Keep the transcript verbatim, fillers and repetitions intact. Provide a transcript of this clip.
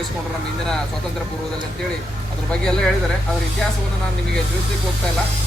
ವಹಿಸ್ಕೊಂಡ್ರು ನಮ್ಮ ಹಿಂದಿನ ಸ್ವಾತಂತ್ರ್ಯ ಪೂರ್ವದಲ್ಲಿ ಅಂತೇಳಿ ಅದ್ರ ಬಗ್ಗೆ ಎಲ್ಲ ಹೇಳಿದ್ದಾರೆ. ಅದರ ಇತಿಹಾಸವನ್ನು ನಾನು ನಿಮಗೆ ತಿಳಿಸ್ಲಿಕ್ಕೆ ಹೋಗ್ತಾ ಇಲ್ಲ.